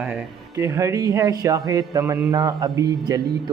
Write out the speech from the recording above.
है कि हरी है शाख़े तमन्ना अभी जली तो।